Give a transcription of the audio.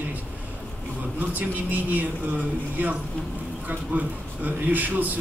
Вот. Но, тем не менее, я как бы лишился.